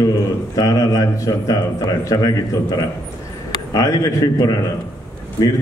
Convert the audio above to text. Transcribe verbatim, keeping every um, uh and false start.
ತಾರಾ launch ಅಂತ ಒಂಥರ ಚೆನ್ನಾಗಿತ್ತು ಒಂಥರ. ಆದಿಲಕ್ಷ್ಮಿ ಪುರಾಣ.